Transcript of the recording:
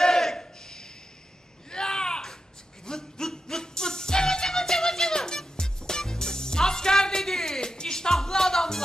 Vıt vıt vıt vıt. Cıvı cıvı cıvı cıvı. Asker dedi, iştahlı adamlar.